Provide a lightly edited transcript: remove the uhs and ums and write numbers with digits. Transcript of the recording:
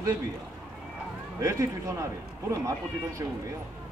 დებია. ერთი თვითონ არიან. თურმე მარტო თვითონ შეუძლია?